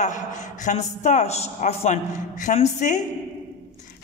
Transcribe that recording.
15 عفوا 5.